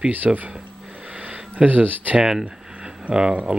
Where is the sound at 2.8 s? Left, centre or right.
Right.